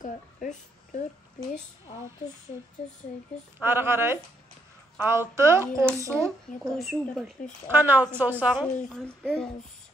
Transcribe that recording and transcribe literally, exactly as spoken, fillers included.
Үш, төрт, бес, алты, жеті, сегіз. Ары қарай. Алты қосу. Қосу бір. Қане, алты саусағың. Алты.